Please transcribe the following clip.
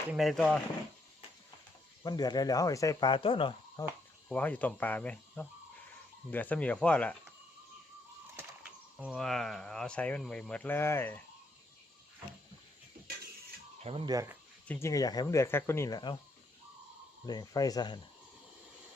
จั่งใดต่อ มันเดือดแล้ว แล้วเราก็ใส่ปลาตั่วเนาะ เพราะว่าเราสิต้มปลาแหมเนาะ เดือดส่ำนี้ก็พอละ ว้า เอาใส่มันหมดเลย ให้มันเดือด จริงๆ ก็อยากให้มันเดือดคักกว่านี้แหละ เอ้า เร่งไฟซะหั่น